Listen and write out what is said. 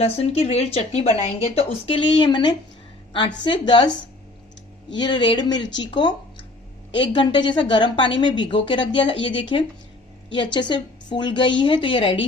लहसुन की रेड चटनी बनाएंगे तो उसके लिए ये मैंने 8 से 10 ये रेड मिर्ची को 1 घंटे जैसा गर्म पानी में भिगो के रख दिया। ये देखिए ये अच्छे से फूल गई है, तो ये रेडी।